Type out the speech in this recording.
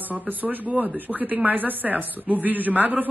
A pessoas gordas, porque tem mais acesso. No vídeo de magrofobia